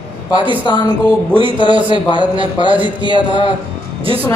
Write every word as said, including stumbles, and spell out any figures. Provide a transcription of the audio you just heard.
पाकिस्तान को बुरी तरह से भारत ने पराजित किया था, जिसमें।